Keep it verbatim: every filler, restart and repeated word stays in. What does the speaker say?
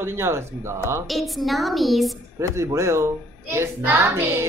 어딨냐 그랬습니다. It's Nami's. 그랬더니 뭐래요? It's Nami's.